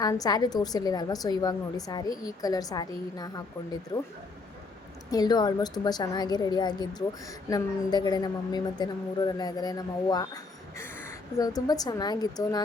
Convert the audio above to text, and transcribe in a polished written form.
ನಾನು ಸ್ಯಾರಿ ತೋರಿಸಿರ್ಲಿಲ್ಲ ಅಲ್ವಾ, ಸೊ ಇವಾಗ ನೋಡಿ ಸ್ಯಾರಿ, ಈ ಕಲರ್ ಸ್ಯಾರಿನ ಹಾಕ್ಕೊಂಡಿದ್ರು. ಎಲ್ಲರೂ ಆಲ್ಮೋಸ್ಟ್ ತುಂಬ ಚೆನ್ನಾಗಿ ರೆಡಿ ಆಗಿದ್ದರು. ನಮ್ಮ ಹಿಂದೆಗಡೆ ನಮ್ಮ ಮಮ್ಮಿ ಮತ್ತು ನಮ್ಮ ಊರವರೆಲ್ಲ ಇದ್ದಾರೆ, ನಮ್ಮ ಅವ್ವ. ಸೊ ತುಂಬ ಚೆನ್ನಾಗಿತ್ತು. ನಾನು.